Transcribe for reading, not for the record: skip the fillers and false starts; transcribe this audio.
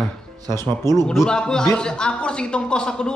150 Dulu aku harus ngitung kos aku dulu.